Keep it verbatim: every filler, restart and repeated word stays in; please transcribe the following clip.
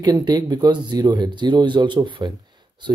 Can take because zero head, zero is also fine. So.